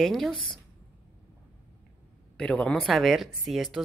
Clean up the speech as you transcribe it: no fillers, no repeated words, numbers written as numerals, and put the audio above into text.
Pequeños, pero vamos a ver si estos